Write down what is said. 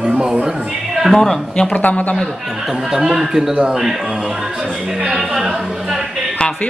Lima orang. Lima orang. Yang pertama-tama itu? Yang pertama-tama mungkin dalam saya Afi.